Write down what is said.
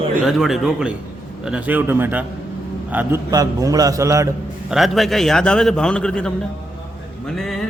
રજવાડી ઢોકળી અને સેવ ટમેટા, આ દૂધપાક, ભૂંગળા, સલાડ. રાજભાઈ, કઈ યાદ આવે છે ભાવનગરથી તમને? મને.